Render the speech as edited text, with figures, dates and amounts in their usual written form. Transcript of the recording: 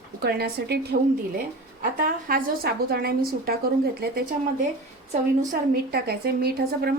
उकळण्यासाठी ठेवून दिले. आता हा जो साबुदाणा मी सुटा करून घेतलाय त्याच्यामध्ये चवीनुसार मीठ टाकायचं आहे. मिठाचं प्रमाण.